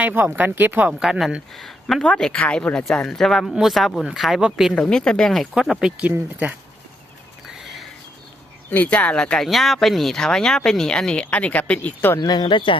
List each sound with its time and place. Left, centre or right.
0.0 s speech: right
1.5 s speech: centre
4.7 s speech: centre
5.5 s speech: centre
7.4 s a sound: centre
8.7 s speech: centre
9.5 s speech: centre; by 12.2 s left
12.2 s speech: left